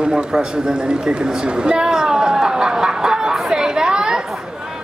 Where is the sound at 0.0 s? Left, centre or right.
Right.